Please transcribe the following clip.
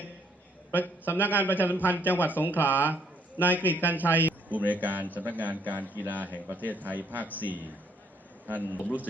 สำนักงานประชาสัมพันธ์จังหวัดสงขลา นายกฤษกันชัย ผู้อำนวยการสำนักงานการกีฬาแห่งประเทศไทยภาค 4 ท่านผมรู้สึก